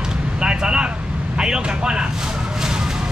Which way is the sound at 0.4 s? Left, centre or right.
Right.